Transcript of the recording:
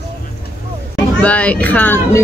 Wij gaan nu.